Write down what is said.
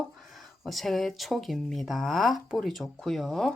새 촉입니다. 뿌리 좋고요.